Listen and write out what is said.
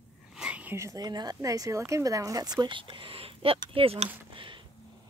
They're usually not nicer looking, but that one got squished. Yep, here's one.